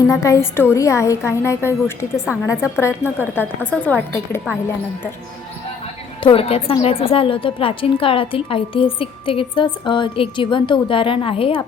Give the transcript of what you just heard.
ना काही स्टोरी आहे, काही ना काही गोष्टी ते सांगण्याचा प्रयत्न करतात असंच वाटतं इकडे पाहिल्यानंतर. थोडक्यात सांगायचं झालं तर प्राचीन काळातील ऐतिहासिकतेचंच एक जिवंत उदाहरण आहे.